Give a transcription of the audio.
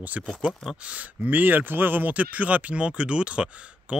On sait pourquoi, hein. Mais elle pourrait remonter plus rapidement que d'autres quand